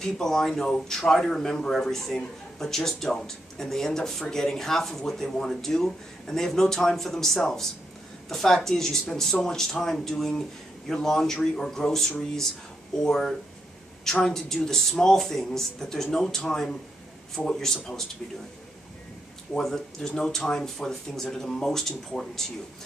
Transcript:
People I know try to remember everything, but just don't, and they end up forgetting half of what they want to do, and they have no time for themselves. The fact is, you spend so much time doing your laundry or groceries or trying to do the small things that there's no time for what you're supposed to be doing, or that there's no time for the things that are the most important to you.